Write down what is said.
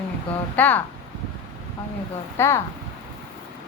ഉറങ്ങിക്കോട്ടാ, ഉറങ്ങിക്കോട്ടാ.